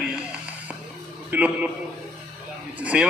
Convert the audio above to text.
సేవ.